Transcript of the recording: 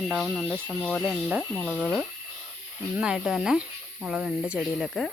ഉണ്ടാവുന്നുണ്ട്, ഇഷ്ടംപോലെ ഉണ്ട് മുളകുകൾ. നന്നായിട്ട് തന്നെ മുളകുണ്ട് ചെടിയിലൊക്കെ.